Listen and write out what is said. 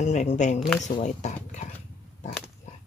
มันแหว่งๆไม่สวยตัดค่ะ ตัดค่ะ